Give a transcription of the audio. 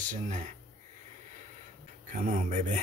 In there. Come on, baby.